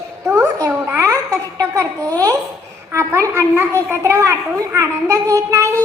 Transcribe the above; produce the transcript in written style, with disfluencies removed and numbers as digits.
तू एवढा कष्ट करतेस, आपण अन्न एकत्र वाटून आनंद घेत नाही.